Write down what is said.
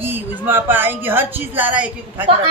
उज़्मा आपा आएंगी, हर चीज ला रहा है एक एक उठा के।